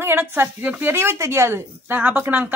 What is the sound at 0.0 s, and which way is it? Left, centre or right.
Speech, right.